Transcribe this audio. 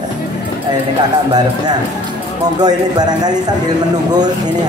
Ini kakak barepnya. Monggo ini barangkali sambil menunggu ini.